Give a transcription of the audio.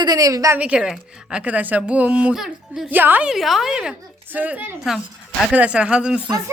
Deneyebilirim ben bir kere. Arkadaşlar bu Dur, dur. Ya hayır ya hayır. Söyle. Tamam. Arkadaşlar hazır mısınız?